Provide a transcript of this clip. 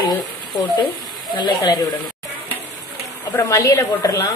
போட்டு நல்லா கிளறி விடணும். அப்புறம் மல்லியில போட்டுடலாம்.